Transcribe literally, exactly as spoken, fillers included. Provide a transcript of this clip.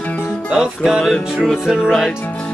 Of God and truth and right.